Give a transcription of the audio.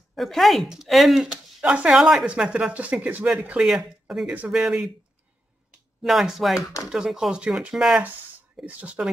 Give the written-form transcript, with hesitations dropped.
Okay, I say I like this method. I just think it's really clear. I think it's a really nice way. It doesn't cause too much mess. It's just filling.